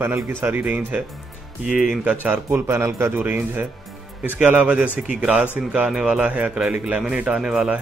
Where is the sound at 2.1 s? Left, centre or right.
Right.